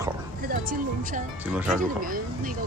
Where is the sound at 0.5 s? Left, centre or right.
Right.